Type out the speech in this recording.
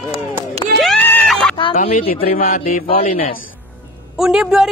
Kami diterima di Polines. Undip.